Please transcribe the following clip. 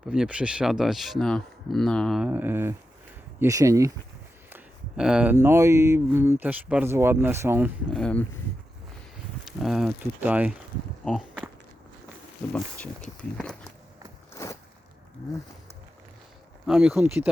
Pewnie przesiadać na jesieni. No i też bardzo ładne są tutaj. O, zobaczcie, jakie piękne. No a miechunki.